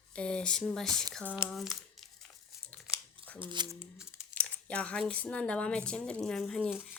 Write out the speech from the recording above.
Şimdi başka. Ya hangisinden devam edeceğimi de bilmiyorum. Hani.